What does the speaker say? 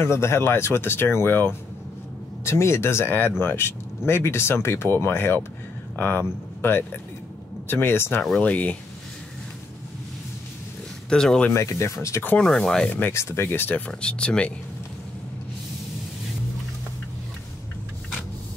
Of the headlights with the steering wheel, to me, it doesn't add much. Maybe to some people it might help, but to me it's not really, doesn't really make a difference. The cornering light makes the biggest difference to me.